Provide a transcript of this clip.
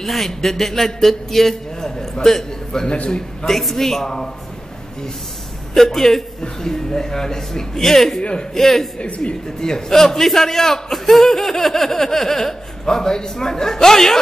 The deadline 30th. Yeah, but Next week. Next week. About this 30th. 30th next week. Yes. Next week. 30th. Oh, please hurry up. Oh, by this month, eh? Oh, yeah.